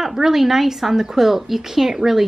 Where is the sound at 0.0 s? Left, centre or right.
Centre.